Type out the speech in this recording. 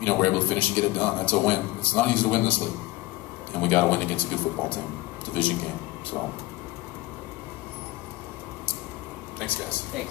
We're able to finish and get it done. That's a win. It's not easy to win this league. And we got to win against a good football team, division game. So, thanks, guys. Thanks.